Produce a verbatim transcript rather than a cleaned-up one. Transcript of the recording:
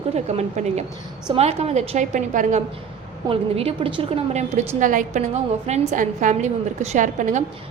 Recommend பண்ணுங்க. So மறக்காமல் அதை ட்ரை பண்ணி பாருங்கள். உங்களுக்கு இந்த வீடியோ பிடிச்சிருக்கு நம்புறேன். பிடிச்சிருந்தா லைக் பண்ணுங்கள். உங்கள் friends and family மெம்பருக்கு share பண்ணுங்கள்.